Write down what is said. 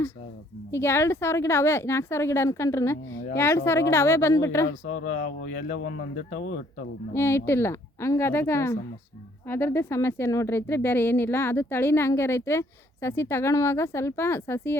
ಈಗ 2000 ಗಿಡ ಅವೇ, 4000 ಗಿಡ ಅನ್ಕೊಂಡ್ರೆ 2000 ಗಿಡ ಅವೇ ಬಂದ್ಬಿಟ್ರೆ? 2000 ಅವು ಎಲ್ಲೇ ಒಂದೊಂದು ಇಟ್ಟವು, ಇಟ್ಟಲ್ಲ ಮೇಡಮ್. ಇಟ್ಟಿಲ್ಲ. ಹಂಗಾದಾಗ ಸಮಸ್ಯೆ. ಅದರದ್ದೇ ಸಮಸ್ಯೆ ನೋಡ್ರಿ ರೈತ್ರೆ, ಬೇರೆ ಏನಿಲ್ಲ. ಅದು ತಳಿನ ಹಂಗೆ ರೈತ್ರೆ. ಸಸಿ ತಗೊಳುವಾಗ ಸ್ವಲ್ಪ ಸಸಿ.